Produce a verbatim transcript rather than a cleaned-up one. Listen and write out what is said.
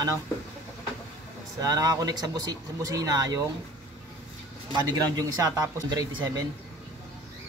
Ano? Sa nakakonect sa, busi, sa busina yung body ground yung isa, tapos number eighty-seven.